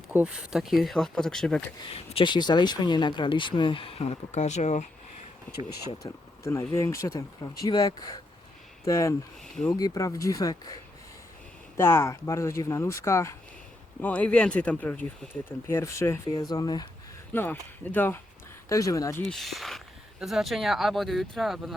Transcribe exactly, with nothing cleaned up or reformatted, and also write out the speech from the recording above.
Takich o, podgrzybek wcześniej znaleźliśmy, nie nagraliśmy, ale pokażę. O. Oczywiście ten, ten największy, ten prawdziwek, ten drugi prawdziwek. Ta, bardzo dziwna nóżka. No i więcej tam prawdziwków. Tutaj ten pierwszy wyjedzony. No, do, tak żeby na dziś. Do zobaczenia albo do jutra, albo na